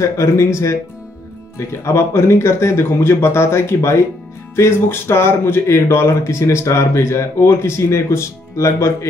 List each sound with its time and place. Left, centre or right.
0.0 s speech: left